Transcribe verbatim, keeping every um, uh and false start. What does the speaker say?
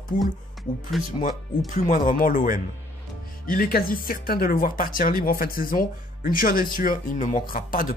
Ou plus, ou plus moindrement l'O M. Il est quasi certain de le voir partir libre en fin de saison. Une chose est sûre, il ne manquera pas de